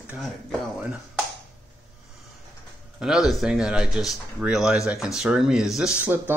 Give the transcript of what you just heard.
Got it going. Another thing that I just realized that concerned me is this slipped